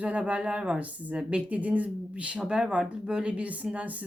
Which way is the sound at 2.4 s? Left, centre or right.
Right.